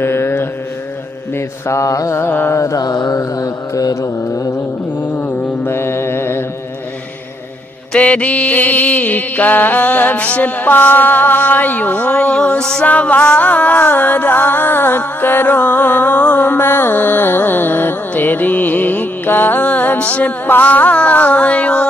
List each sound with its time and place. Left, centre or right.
0.0 s mantra: left
1.7 s mantra: left
2.2 s music: left
2.5 s mantra: left
3.9 s mantra: left
5.0 s mantra: left
5.7 s mantra: left
7.9 s music: left
12.3 s music: centre
12.8 s music: left
20.4 s music: left